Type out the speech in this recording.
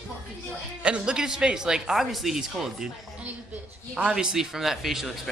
And look at his face. Like, obviously he's cold, dude. Obviously from that facial expression.